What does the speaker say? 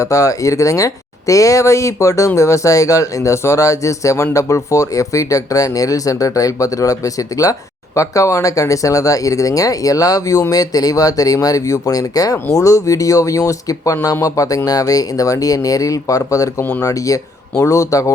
தான் இருக்குதுங்க. தேவைப்படும் விவசாயிகள் இந்த ஸ்வராஜ் 744 FE டிராக்டரை நேரில் சென்று ட்ரையல் பார்த்துட்டு வேலை பேசி எடுத்துக்கலாம். பக்காவான கண்டிஷனில் தான் இருக்குதுங்க. எல்லா வியூவுமே தெளிவாக தெரியுமா மாதிரி வியூ பண்ணியிருக்கேன். முழு வீடியோவையும் ஸ்கிப் பண்ணாமல் பார்த்தீங்கன்னாவே இந்த வண்டியை நேரில் பார்ப்பதற்கு முன்னாடியே முழு தகவல்.